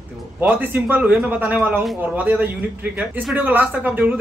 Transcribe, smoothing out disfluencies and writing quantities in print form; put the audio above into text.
हो। बहुत ही simple way में बताने वाला हूँ और बहुत ही ज्यादा यूनिक ट्रिक है। इस वीडियो को लास्ट तक आप जरूर।